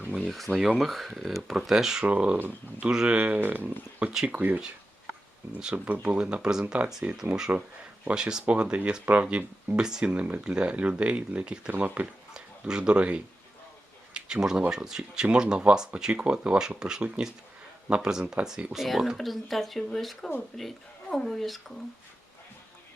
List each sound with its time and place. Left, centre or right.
0.3 s speech: centre
2.0 s speech: right
3.2 s speech: right
5.7 s speech: right
7.0 s speech: right
8.1 s speech: centre
12.3 s speech: centre
14.1 s a sound: centre
14.7 s speech: centre